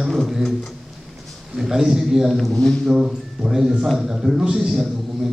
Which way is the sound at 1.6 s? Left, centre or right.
Centre.